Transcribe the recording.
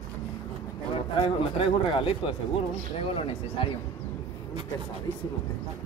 Me traes un regalito de seguro, ¿no? Traigo lo necesario. Muy pesadísimo que está.